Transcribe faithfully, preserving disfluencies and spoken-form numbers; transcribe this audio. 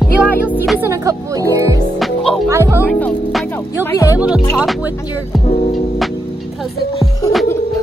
Eli, you'll see this in a couple of years. Oh, I hope Michael, Michael, you'll be able to talk with your cousin.